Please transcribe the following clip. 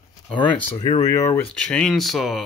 All right, so here we are with Chainsaw.